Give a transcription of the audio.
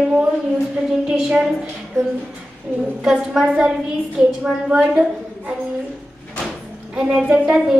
News presentations, customer service, sketch one word, and etc. They